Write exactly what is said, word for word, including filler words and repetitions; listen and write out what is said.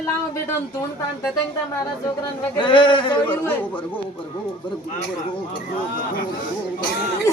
લાવો બેટા, ધૂણતા ને ધતંગતા મારા છોકરાને વગર છોડ્યું હોય. બરોબર બરોબર બરોબર બરોબર.